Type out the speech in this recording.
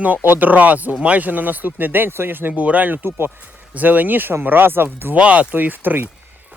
Одразу, майже на наступний день соняшник був реально тупо зеленішим раза в два, а то і в три.